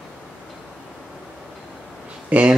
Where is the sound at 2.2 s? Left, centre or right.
Right.